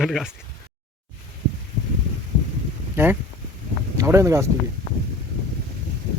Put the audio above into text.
അവിടെ ഒന്ന് കാസ്റ്റിക്ക്.